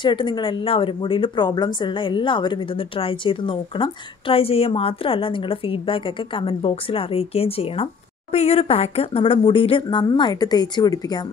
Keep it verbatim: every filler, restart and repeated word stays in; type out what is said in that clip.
തീർച്ചയായിട്ടും നിങ്ങളെല്ലാവരും മുടിയിൽ പ്രോബ്ലംസ് ഉള്ള എല്ലാവരും ഇതൊന്ന് ട്രൈ ചെയ്ത് നോക്കണം. ട്രൈ ചെയ്യുക മാത്രമല്ല, നിങ്ങളുടെ ഫീഡ്ബാക്കൊക്കെ കമൻറ്റ് ബോക്സിൽ അറിയിക്കുകയും ചെയ്യണം. അപ്പോൾ ഈ ഒരു പാക്ക് നമ്മുടെ മുടിയിൽ നന്നായിട്ട് തേച്ച് പിടിപ്പിക്കാം.